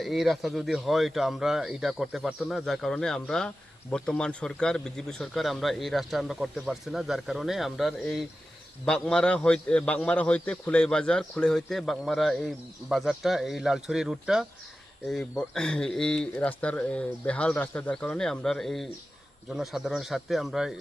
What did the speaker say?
এই রাস্তা যদি হয় এটা আমরা এটা করতে পারতো না, যার কারণে আমরা বর্তমান সরকার বিজেপি সরকার আমরা এই রাস্তা আমরা করতে পারছি না, যার কারণে আমরা এই বাগমারা হইতে খুলাই বাজার, খুলে হইতে বাগমারা এই বাজারটা, এই লালছড়ি রুটটা, এই রাস্তার বেহাল রাস্তা, যার কারণে আমরা এই জনসাধারণের সাথে আমরা।